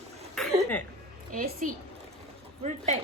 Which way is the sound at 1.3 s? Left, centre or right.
Right.